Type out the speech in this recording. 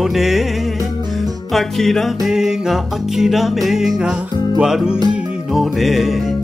ね。諦めが諦めが悪いのね。